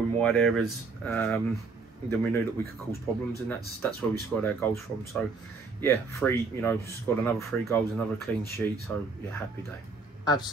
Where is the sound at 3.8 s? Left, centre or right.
Centre.